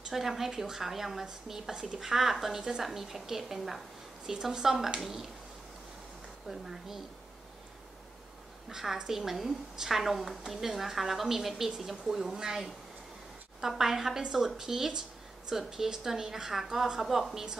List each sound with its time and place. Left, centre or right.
0.1 s a woman's voice: centre
1.2 s a woman's voice: centre
6.5 s a woman's voice: centre
8.6 s a woman's voice: centre
13.6 s a woman's voice: centre